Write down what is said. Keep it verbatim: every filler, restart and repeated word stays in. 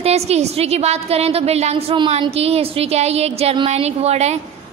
इसकी हिस्ट्री की बात करें तो बिल्डंग्सरोमान की हिस्ट्री क्या है, ये एक जर्मनिक वर्ड है।